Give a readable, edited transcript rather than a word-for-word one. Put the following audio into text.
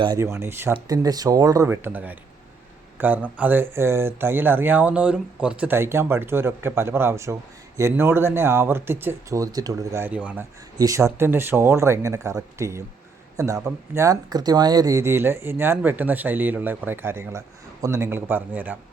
കാര്യമാണ് ഈ ഷർട്ടിന്റെ ഷോൾഡർ വെട്ടുന്ന കാര്യം. കാരണം അത് തയ്യലറിയാവുന്നവരും കുറച്ച് തയ്ക്കാൻ പഠിച്ചവരൊക്കെ പല പ്രാവശ്യവും എന്നോട് തന്നെ ആവർത്തിച്ച് ചോദിച്ചിട്ടുള്ളൊരു കാര്യമാണ് ഈ ഷർട്ടിന്റെ ഷോൾഡർ എങ്ങനെ കറക്റ്റ് ചെയ്യും എന്നാ. അപ്പം ഞാൻ കൃത്യമായ രീതിയിൽ ഞാൻ വെട്ടുന്ന ശൈലിയിലുള്ള കുറേ കാര്യങ്ങൾ ഒന്ന് നിങ്ങൾക്ക് പറഞ്ഞു തരാം.